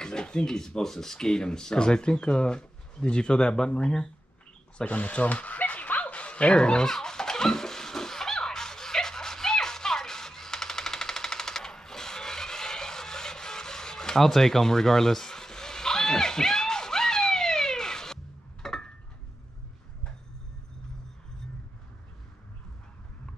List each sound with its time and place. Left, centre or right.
0.0 s speech: centre
4.8 s speech: left
6.9 s a sound: centre